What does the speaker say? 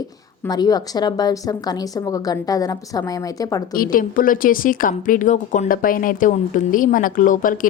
మరియు అక్షరాభ్యాసం కనీసం ఒక గంట అదనపు సమయం అయితే పడుతుంది. ఈ టెంపుల్ వచ్చేసి కంప్లీట్ గా ఒక కొండపైన అయితే ఉంటుంది. మనకు లోపలికి.